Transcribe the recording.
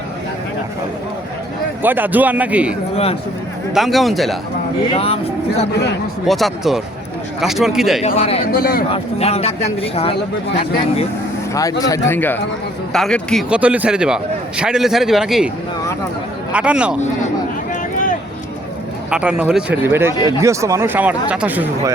কয়টা জুয়ান নাকি? দাম কেমন চাইলা? 75। কাস্টমার কি দেয়? 60, 60 ভেঙ্গা। টার্গেট কি? কত হলে ছেড়ে দেবা? 60 হলে ছেড়ে দিবা নাকি? 58? 58 হলে ছেড়ে দিবে। এটা গৃহস্থ মানুষ, আমার চাচা শ্বশুর হয়।